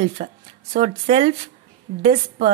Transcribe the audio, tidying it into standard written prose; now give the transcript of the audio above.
So self dispersal.